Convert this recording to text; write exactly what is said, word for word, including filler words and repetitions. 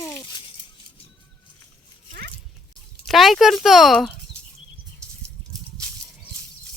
काय करतो?